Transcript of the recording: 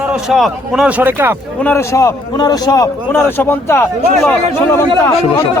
1500, 1500 টাকা, 1500, 1500, 1550, 16, 1650। 1600।